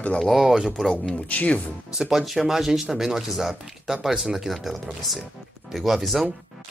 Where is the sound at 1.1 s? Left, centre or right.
Left.